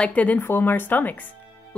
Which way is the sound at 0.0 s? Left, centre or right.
Left.